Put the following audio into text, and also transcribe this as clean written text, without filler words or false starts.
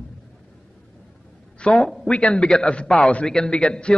So, we can beget a spouse, we can beget children.